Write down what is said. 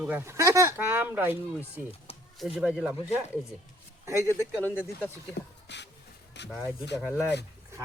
কামড়াই হইছে। এই যে ভাই দিলাম বুঝা, এই যে। এই যে দেখ কেন যে দিতাছি টিহা। ভাই দুইটা খাইলেন।